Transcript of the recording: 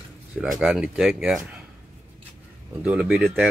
Silakan dicek ya. Untuk lebih detail.